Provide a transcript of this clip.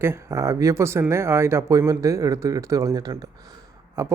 Okay, VFS തന്നെ അതിന്റെ appointment എടുത്ത് കളഞ്ഞിട്ടുണ്ട്. അപ്പോൾ.